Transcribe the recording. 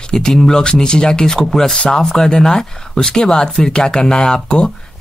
ये 3 ब्लॉक्स नीचे जाके इसको पूरा साफ कर देना है। उसके बाद फिर क्या करना है आपको,